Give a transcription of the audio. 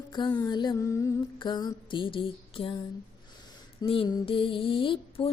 കാലം കാത്തിരിക്കാൻ നിന്റെ ഈ.